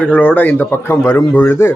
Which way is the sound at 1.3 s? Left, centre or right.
Left.